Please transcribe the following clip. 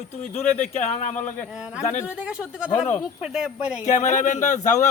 তুমি দূরে দেখে আমার লগে জানেন। দূরে দেখে সত্যি কথা মুখ ফেটে বেরিয়ে গেছে। ক্যামেরাম্যানরা যাওয়া।